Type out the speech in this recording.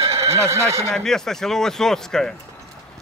В назначенное место село Высоцкое.